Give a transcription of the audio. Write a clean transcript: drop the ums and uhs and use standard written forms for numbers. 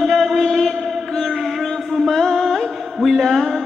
Nga willi kürüf may, wila.